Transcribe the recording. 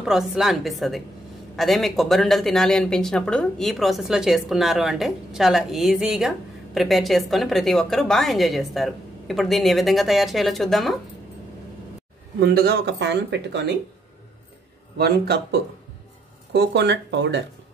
ప్రాసెస్లా అనిపిస్తుంది. అదే మీకు కొబ్బరి ఉండలు తినాలి అనిపించినప్పుడు ఈ ప్రాసెస్లో చేసుకున్నారు అంటే చాలా ఈజీగా ప్రిపేర్ చేసుకొని ప్రతి ఒక్కరూ బాగా ఎంజాయ్ చేస్తారు. ఇప్పుడు దీన్ని ఏ విధంగా తయారు చేయాలో చూద్దామా. ముందుగా ఒక పాన్ పెట్టుకొని 1 cup coconut powder.